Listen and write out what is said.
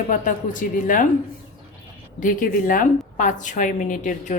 পাতা কুচি দিলাম, ঢেকে দিলাম 5-6 মিনিটের জন্য।